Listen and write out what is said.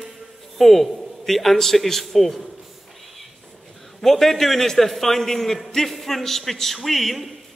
4. The answer is 4. What they're doing is they're finding the difference between